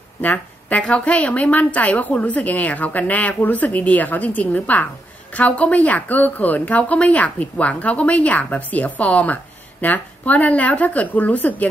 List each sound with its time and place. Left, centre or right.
0.2 s a woman's voice: left